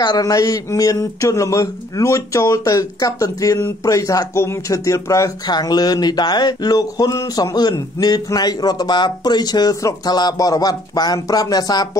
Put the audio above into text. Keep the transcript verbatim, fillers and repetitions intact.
ករណីមានជនល្មើសលួចចូលទៅកាប់ទន្ទ្រានព្រៃសហគមន៍ឈើទាលប្រើសខាងលើនេះដែរ លោកហ៊ុនសំអឿន នាយផ្នែករដ្ឋបាលព្រៃឈើស្រុកថាឡាបរិវ៉ាត់ បានប្រាប់អ្នកសារ